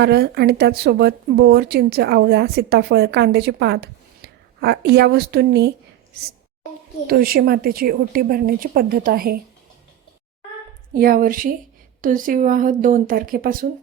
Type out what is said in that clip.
नारळ आणि त्याचसोबत बोर, चिंच, आवळा, सीताफळ, कांद्याची पात या वस्तूंनी तुळशी मातेची ओटी भरण्याची पद्धत आहे. यावर्षी तुळशी विवाह 2 तारखेपासून.